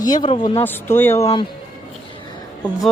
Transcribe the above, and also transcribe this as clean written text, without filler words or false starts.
Євро вона стоїла в